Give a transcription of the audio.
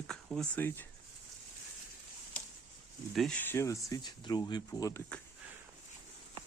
Висить. І десь ще висить другий плодик.